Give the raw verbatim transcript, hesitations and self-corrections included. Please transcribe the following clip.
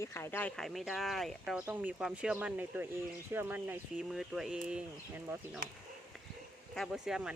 ขายได้ขายไม่ได้ เราต้องมีความเชื่อมั่นในตัวเอง เชื่อมั่นในฝีมือตัวเองแม่นบ่พี่น้อง ถ้าบ่เชื่อมั่น